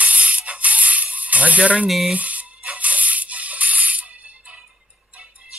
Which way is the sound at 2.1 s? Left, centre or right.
Right.